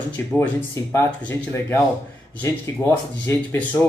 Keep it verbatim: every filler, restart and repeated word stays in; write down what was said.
Gente boa, gente simpática, gente legal, gente que gosta de gente, pessoas.